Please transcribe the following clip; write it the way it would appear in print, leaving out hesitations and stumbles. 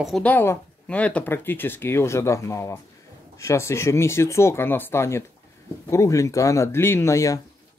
Похудала, но это практически ее уже догнало. Сейчас еще месяцок, она станет кругленькая, она длинная.